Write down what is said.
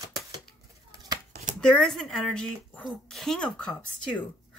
There is an energy, oh, King of Cups too.